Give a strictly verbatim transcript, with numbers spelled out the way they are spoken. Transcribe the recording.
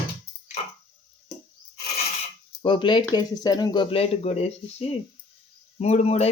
ఒక ప్లేట్కి వేసేసాను, ఇంకో ప్లేట్కి కూడా వేసేసి మూడు మూడు.